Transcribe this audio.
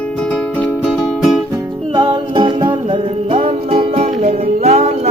La la la la la la la la la.